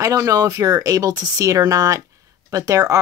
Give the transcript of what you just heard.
I don't know if you're able to see it or not, but there